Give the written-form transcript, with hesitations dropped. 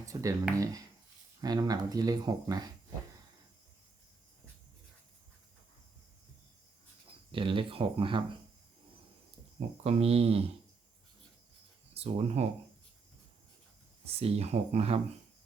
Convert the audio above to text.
ชุดเด่นวันนี้ ให้น้ำหนักไว้ที่เลข6นะ เด่นเลข6นะครับ6ก็มี 06 46 นะครับ